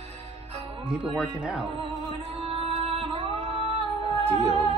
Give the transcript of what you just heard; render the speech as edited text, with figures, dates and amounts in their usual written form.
He been working out. Deal.